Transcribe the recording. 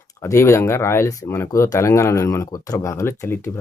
అదేవిధంగా రాయలసీమ మనకు తెలంగాణలోని మనకు ఉత్తర భాగాల్లో చలి తీవ్రత.